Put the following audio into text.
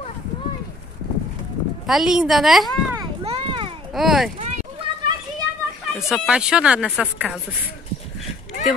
Tá linda, né? Mãe, mãe. Oi. Eu sou apaixonada nessas casas. Tem